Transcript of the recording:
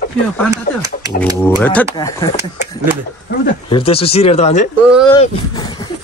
हेर त्यसको शिर हेर त भान्जे।